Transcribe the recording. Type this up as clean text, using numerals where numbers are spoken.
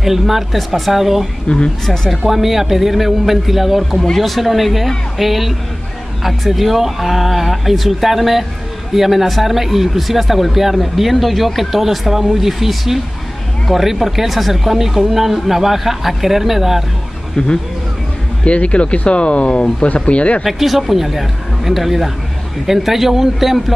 El martes pasado se acercó a mí a pedirme un ventilador. Como yo se lo negué, él accedió a insultarme y amenazarme e inclusive hasta golpearme. Viendo yo que todo estaba muy difícil, corrí porque él se acercó a mí con una navaja a quererme dar. Quiere decir que lo quiso, pues, apuñalear. Me quiso apuñalear, en realidad. Entré yo a un templo.